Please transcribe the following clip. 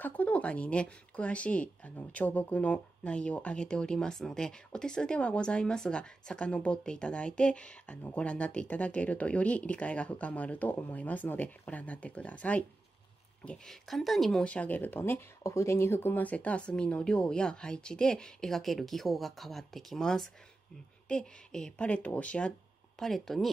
過去動画にね、詳しい調墨の内容を挙げておりますので、お手数ではございますが、遡っていただいて、ご覧になっていただけるとより理解が深まると思いますので、ご覧になってください。で、簡単に申し上げるとね、お筆に含ませた墨の量や配置で描ける技法が変わってきます。で、パレットに